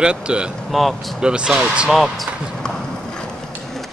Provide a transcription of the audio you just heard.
Rätt du är. Mat. Behöver salt. Mat.